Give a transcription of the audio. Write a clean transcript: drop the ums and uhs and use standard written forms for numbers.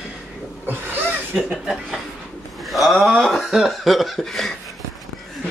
Ah.